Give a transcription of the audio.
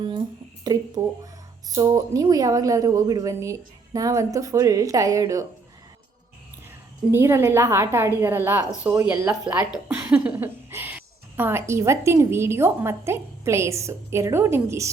Trip. So ನೀವು ಯಾವಾಗಲಾದರೂ ಹೋಗ್ಬಿಟ್ಟು ಬನ್ನಿ. ನಾವಂತೂ ಫುಲ್ ಟಯರ್ಡು. ನೀರಲ್ಲೆಲ್ಲ ಆಟ ಆಡಿದಾರಲ್ಲ, ಸೊ ಎಲ್ಲ ಫ್ಲ್ಯಾಟು. ಇವತ್ತಿನ ವಿಡಿಯೋ ಮತ್ತು ಪ್ಲೇಸು ಎರಡೂ ನಿಮ್ಗೆ ಇಷ್ಟ.